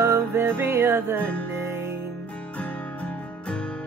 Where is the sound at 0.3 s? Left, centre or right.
Right.